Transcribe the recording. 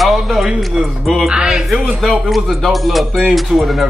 I don't know. He was just going crazy. It was dope. It was a dope little theme to it and